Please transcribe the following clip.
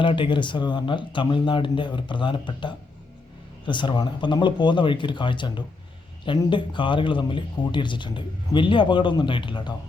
Tiger reserve എന്ന് പറഞ്ഞാൽ തമിഴ്നാടിന്റെ ഒരു പ്രധാനപ്പെട്ട റിസർവാണ്. അപ്പോൾ നമ്മൾ പോകുന്ന വഴിക്കൊരു കാഴ്ച കണ്ടു. രണ്ട് കാറുകൾ തമ്മിൽ കൂട്ടിയിടിച്ചിട്ടുണ്ട്. വലിയ അപകടമൊന്നും ഉണ്ടായിട്ടില്ല കേട്ടോ.